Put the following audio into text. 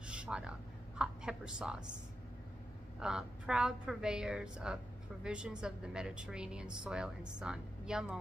Shatta. Hot pepper sauce. Proud purveyors of provisions of the Mediterranean soil and sun. Yummo